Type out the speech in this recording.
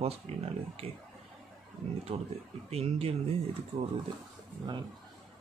Pass 4. Okay, இங்கே தொடுது. இப்போ இங்கேருந்து இதுக்கு ஒரு இது லைன்.